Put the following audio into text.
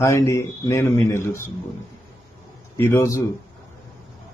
Hi అండి, నేను మీ నెల్లూరు సుబ్బుని. ఈరోజు